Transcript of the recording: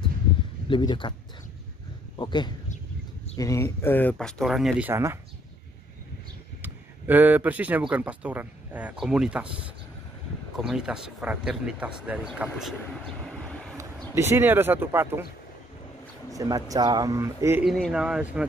Lebih dekat. Oke. Ini pastorannya di sana. Persisnya bukan pastoran, komunitas fraternitas dari Kapusin. Di sini ada satu patung semacam ini namanya.